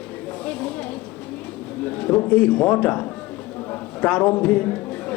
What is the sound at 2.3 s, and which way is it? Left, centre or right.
Speech, centre.